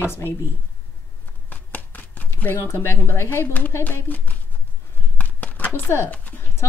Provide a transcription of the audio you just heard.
May be. They're gonna come back and be like, hey boo, hey baby, what's up?